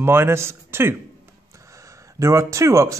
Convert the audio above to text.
-2. There are two